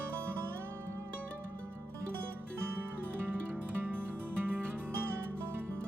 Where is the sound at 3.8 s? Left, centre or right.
Right.